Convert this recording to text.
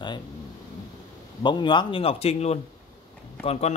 Đấy, bóng nhoáng như ngọc trinh luôn. Còn con.